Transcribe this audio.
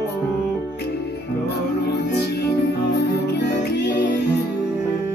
떨어지는 낙엽 위에.